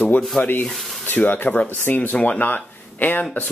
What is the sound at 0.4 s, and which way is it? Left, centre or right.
Sanding, left.